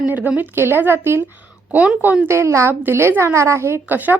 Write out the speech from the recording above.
निर्गमित केल्या जातील, कोणकोणते लाभ दिले जाणार आहे, कशा.